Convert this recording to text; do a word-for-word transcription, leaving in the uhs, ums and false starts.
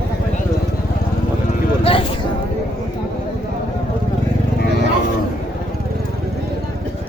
বলেন, কি বলবেন?